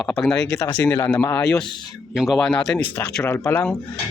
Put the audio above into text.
Kapag nakikita kasi nila na maayos yung gawa natin, structural pa lang,